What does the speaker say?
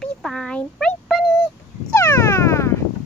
Be fine, right, Bunny? Yeah!